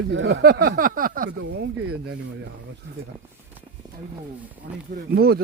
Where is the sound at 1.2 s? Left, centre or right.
Right.